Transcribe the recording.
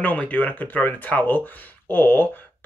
Normally do, and I could throw in the towel, or